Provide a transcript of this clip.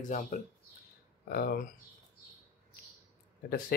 Example, let us say